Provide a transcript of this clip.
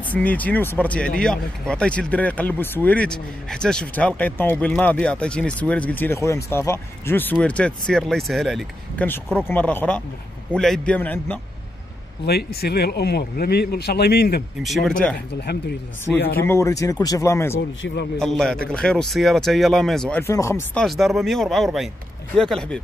تسنيتيني وصبرتي عليا وعطيتي للدراري يقلبوا السويريت حتى شفتها، لقيت طوموبيل ناضي، عطيتيني السويريت، قلتي لي خويا مصطفى جوج سويرتات سير الله يسهل عليك. كنشكرك مرة أخرى والعيد ديال من عندنا. الله يسير ليه الأمور، ان شاء الله ما يندم، يمشي مرتاح. الحمد لله. السويفي كيما وريتيني كلشي في la maison، كلشي في la maison. الله يعطيك الخير. والسيارة حتى هي la maison 2015 ضاربه 144 ياك الحبيب.